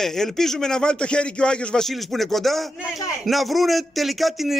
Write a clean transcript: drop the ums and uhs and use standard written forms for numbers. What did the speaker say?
Ελπίζουμε να βάλει το χέρι και ο Άγιος Βασίλης που είναι κοντά, να βρούνε τελικά την